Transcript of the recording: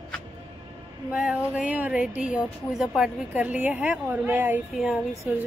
मैं हो गई हूँ रेडी और पूजा पाठ भी कर लिया है। और मैं आई थी यहाँ अभी सूरज।